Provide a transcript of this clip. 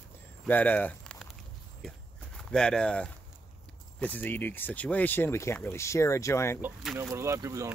That this is a unique situation. We can't really share a joint. You know, what a lot of people don't